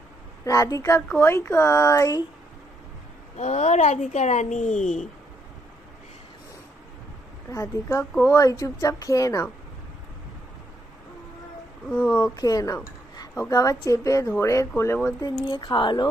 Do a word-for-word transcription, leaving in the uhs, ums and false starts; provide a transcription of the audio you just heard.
রাধিকা কই কই? ও রাধিকা রানী, রাধিকা কই? চুপচাপ খেয়ে নাও, ও খেয়ে নাও। ওকে আবার চেপে ধরে কোলের মধ্যে নিয়ে খাওয়ালো।